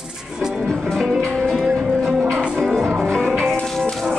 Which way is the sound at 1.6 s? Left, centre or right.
Centre.